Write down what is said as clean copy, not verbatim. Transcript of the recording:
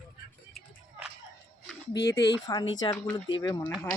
বিয়েতে এই ফার্নিচারগুলো দেবে মনে হয়।